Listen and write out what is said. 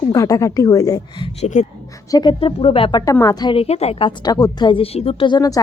খুব ঘাটাঘাটি হয়ে যায়। সেক্ষেত্রে পুরো ব্যাপারটা মাথায় রেখে তাই কাজটা করতে হয় যে সিঁদুরটা যেন।